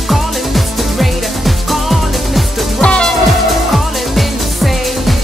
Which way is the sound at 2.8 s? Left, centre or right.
Left.